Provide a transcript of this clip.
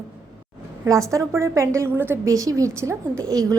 রাস্তার উপরের প্যান্ডেলগুলোতে বেশি ভিড় ছিল, কিন্তু এইগুলো।